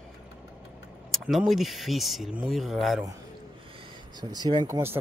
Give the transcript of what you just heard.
No muy difícil, muy raro. Si ven cómo está.